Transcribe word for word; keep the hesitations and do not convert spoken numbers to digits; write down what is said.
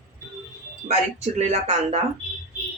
बारीक चिरलेला कांदा.